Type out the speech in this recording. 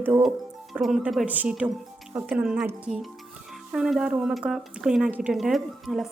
റൂമത്തെ ബെഡ്ഷീറ്റും ഒക്കെ നന്നാക്കി. അങ്ങനെ ഇതാ റൂമൊക്കെ ക്ലീൻ ആക്കിയിട്ടുണ്ട്. നല്ല.